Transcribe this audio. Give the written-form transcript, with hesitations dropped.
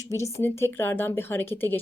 Birisinin tekrardan bir harekete